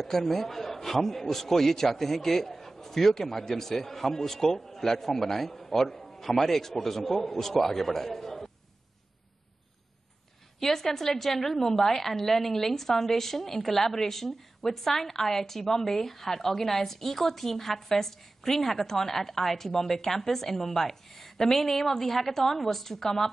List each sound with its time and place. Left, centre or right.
0.0 s a woman's voice: centre
10.6 s a woman's voice: centre